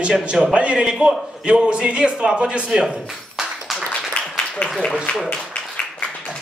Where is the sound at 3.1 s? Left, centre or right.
Centre.